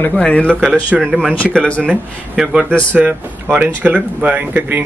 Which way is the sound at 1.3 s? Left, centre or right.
Centre.